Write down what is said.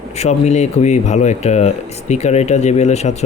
সব মিলিয়ে খুবই ভালো একটা স্পিকার এটা JBL এর 700।